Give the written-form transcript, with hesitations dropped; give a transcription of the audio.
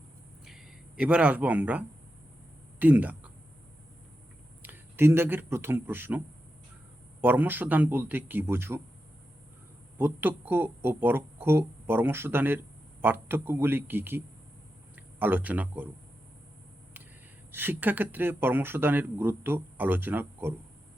এবার আসবো আমরা তিন দাগ। তিন দাগের প্রথম প্রশ্ন, পরামর্শদান বলতে কী বোঝো? প্রত্যক্ষ ও পরোক্ষ পরামর্শদানের পার্থক্যগুলি কী কী আলোচনা করো। শিক্ষাক্ষেত্রে পরামর্শদানের গুরুত্ব আলোচনা করো।